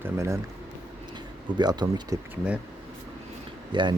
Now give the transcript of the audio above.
Muhtemelen bu bir atomik tepkime. Yani.